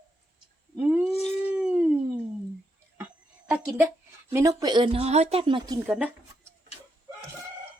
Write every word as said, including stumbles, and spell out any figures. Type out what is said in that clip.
อืมอ่ะตากินเด้อแม่นกไปเอิญเฮาจัดมากินก่อนเด้อ.